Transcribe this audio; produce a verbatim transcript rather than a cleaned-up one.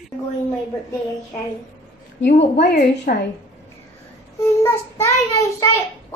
Going my birthday, I shy. You, why are you shy? And last time I shy.